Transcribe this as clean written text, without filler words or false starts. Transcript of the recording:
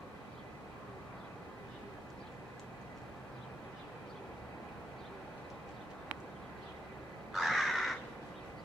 (no speech)